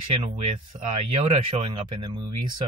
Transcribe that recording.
With Yoda showing up in the movie. So.